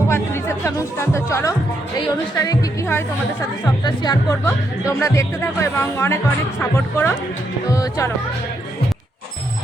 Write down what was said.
Reception অনুষ্ঠান। তো চলো, এই অনুষ্ঠানে কী কী হয় তোমাদের সাথে সবটা শেয়ার করব, তোমরা দেখতে থাকো এবং অনেক অনেক সাপোর্ট করো। তো চলো।